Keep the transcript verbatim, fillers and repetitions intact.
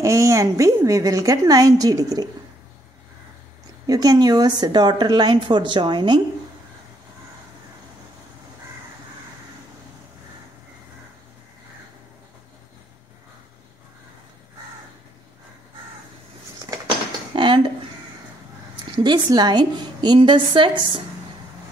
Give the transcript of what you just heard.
A and B, we will get ninety degree. You can use dotted line for joining. And this line intersects